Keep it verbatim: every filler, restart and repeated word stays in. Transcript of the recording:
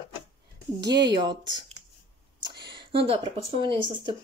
G J. No dobra, podsumowanie jest.